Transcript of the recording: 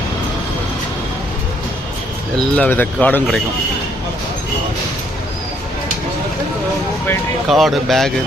எல்லா வித கார்டும் கிடைக்கும். Card, bag.